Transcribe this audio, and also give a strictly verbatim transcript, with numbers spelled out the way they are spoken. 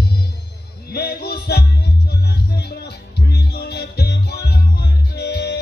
Me gustan mucho las hembras y no le temo a la muerte.